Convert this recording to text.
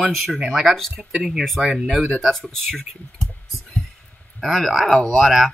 One sugarcane. Like, I just kept it in here so I know that that's what the sugarcane goes. And I have a lot of